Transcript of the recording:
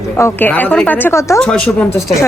ওকে, এখন পাচ্ছে কত? 650 টাকা।